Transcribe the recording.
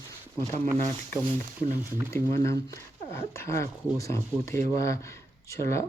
modamānā abhikkāmuṃ bhikkhūnaṃ samitiṃ vanaṃ. Athāgū sahabhū devā